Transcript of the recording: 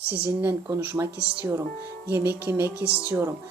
Sizinnän konuşmak istiyorum, yemek imäk istiyorum.